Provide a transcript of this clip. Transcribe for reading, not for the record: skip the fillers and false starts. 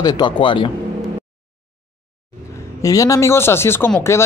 De tu acuario. Y bien amigos, así es como queda.